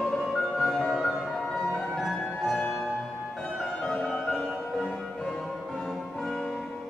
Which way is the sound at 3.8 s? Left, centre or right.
Centre.